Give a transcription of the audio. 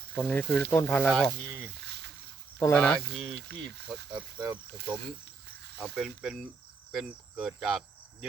ต้นนี้คือต้นพันธุ์อะไรพ่อ บาฮี ต้นอะไรนะ บาฮีที่ผสม เป็นเกิดจาก